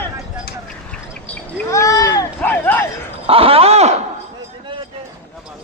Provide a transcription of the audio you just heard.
ఆహా!